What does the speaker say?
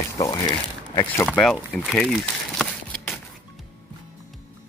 Store here. Extra belt in case.